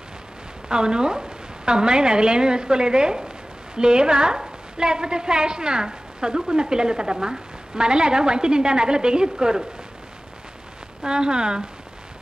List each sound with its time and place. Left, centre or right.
0.7 s a woman's voice: right
11.0 s a woman's voice: right